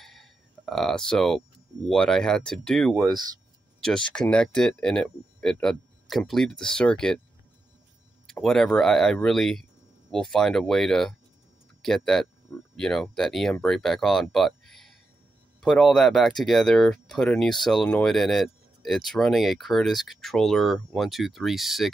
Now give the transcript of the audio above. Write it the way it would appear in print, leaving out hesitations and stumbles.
So what I had to do was just connect it, and it completed the circuit. Whatever, I really will find a way to get that, you know, that EM brake back on. But put all that back together, put a new solenoid in it. It's running a Curtis controller 1236.